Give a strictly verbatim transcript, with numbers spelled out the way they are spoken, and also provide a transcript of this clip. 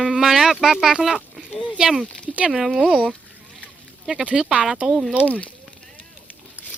มาแล้วปลาปลาเขาแล้ว แจ่มที่แจ่มแล้วโอ้โห จะกระทือปลาละต้มต้ม